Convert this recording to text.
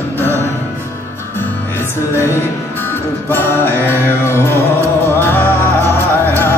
Night. It's a late goodbye. Oh, I.